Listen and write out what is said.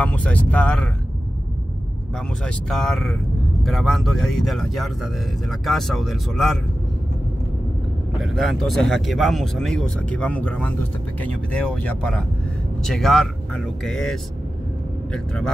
Vamos a estar grabando de ahí de la yarda de la casa o del solar, ¿verdad? Entonces aquí vamos, amigos, aquí vamos grabando este pequeño video ya para llegar a lo que es el trabajo.